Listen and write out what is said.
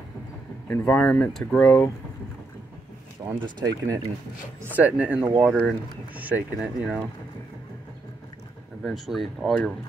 environment to grow. So I'm just taking it and setting it in the water and shaking it, you know. Eventually all your